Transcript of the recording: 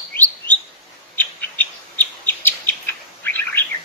(no speech)